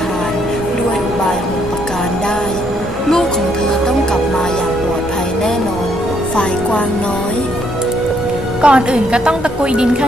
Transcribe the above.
านด้วยอุบายหกประการได้ ลูกของเธอต้องกลับมาอย่างปลอดภัยแน่นอน ฝ่ายกวางน้อย ก่อนอื่นก็ต้องตะกุยดิน